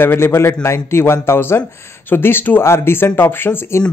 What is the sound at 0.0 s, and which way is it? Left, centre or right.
Speech, left.